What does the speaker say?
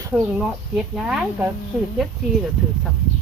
ครึ่งเนาะเจ็ดหยังก็ซื้อ74ก็ถือซ้ำ